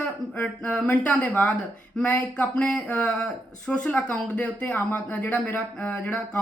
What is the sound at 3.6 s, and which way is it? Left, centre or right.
Speech, left.